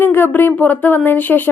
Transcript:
ഗബ്രിയും പുറത്തു വന്നതിന് ശേഷം.